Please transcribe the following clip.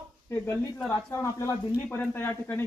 हे गल्लीतलं राजकारण आपल्याला दिल्लीपर्यंत या ठिकाणी.